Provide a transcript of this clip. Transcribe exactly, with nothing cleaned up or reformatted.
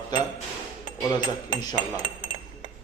Da olacak inşallah.